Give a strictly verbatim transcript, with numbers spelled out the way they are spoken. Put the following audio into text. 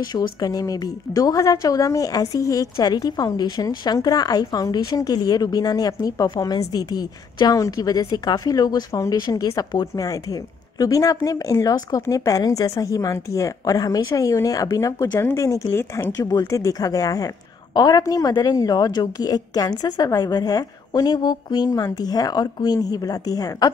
Shows करने में भी। दो हज़ार चौदह में ऐसी ही एक charity foundation Shankara eye foundation के लिए रुबीना ने अपनी परफॉर्मेंस दी थी, जहां उनकी वजह से काफ़ी लोग उस फाउंडेशन के सपोर्ट में आए थे। रुबीना अपने इन लॉज को अपने पेरेंट्स जैसा ही मानती है और हमेशा ही उन्हें अभिनव को जन्म देने के लिए thank you बोलते देखा गया है। और अपनी mother in law जो कि एक कैंसर सर्वाइवर है, उन्हें वो क्वीन मानती है और क्वीन ही बुलाती है। अब।